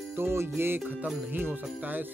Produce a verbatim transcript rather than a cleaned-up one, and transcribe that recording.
तो ये ख़त्म नहीं हो सकता है।